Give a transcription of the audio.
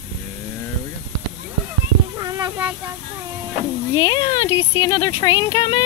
There we go. Yeah, do you see another train coming?